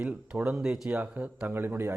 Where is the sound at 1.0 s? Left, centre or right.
Right.